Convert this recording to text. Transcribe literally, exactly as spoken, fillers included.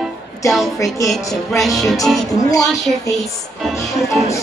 Don't forget to brush your teeth and wash your face.